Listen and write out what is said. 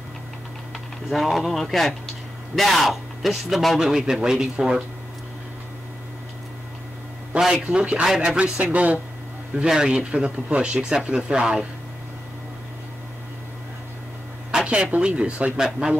Is that all of them? Okay. Now, this is the moment we've been waiting for. Like, look, I have every single variant for the Pepusch except for the Thrive. I can't believe this. Like, my